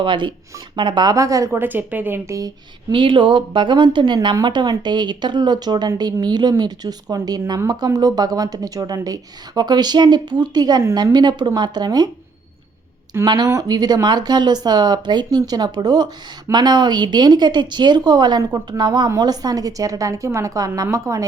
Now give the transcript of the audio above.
మన బాబా గారు కూడా చెప్పేది ఏంటి, మీలో భగవంతుని నమ్మటం అంటే ఇతరుల్లో చూడండి, మీలో మీరు చూసుకోండి, నమ్మకంలో భగవంతుని చూడండి. ఒక విషయాన్ని పూర్తిగా నమ్మినప్పుడు మాత్రమే మనం వివిధ మార్గాల్లో ప్రయత్నించినప్పుడు మనం దేనికైతే చేరుకోవాలనుకుంటున్నామో ఆ మూలస్థానానికి చేరడానికి మనకు ఆ నమ్మకం అనేది.